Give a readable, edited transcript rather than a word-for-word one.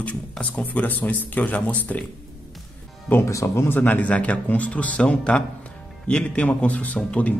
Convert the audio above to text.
Último, as configurações que eu já mostrei. Bom, pessoal, vamos analisar aqui a construção, tá? E ele tem uma construção toda em